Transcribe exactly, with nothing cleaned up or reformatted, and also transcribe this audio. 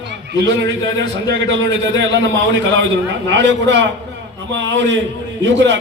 ಇಲ್ಲೂ ನಡೀತಾ ಇದೆ, ಸಂಜೆ ಘಟ್ಟಲ್ಲೂ ನಡೀತಾ ಇದೆ. ಎಲ್ಲ ನಮ್ಮ ಆವನಿ ಕಲಾವಿದರು. ನಾ- ನಾಳೆ ಕೂಡ ನಮ್ಮ ಆವನಿ ಯುವಕರ.